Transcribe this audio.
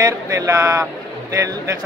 Del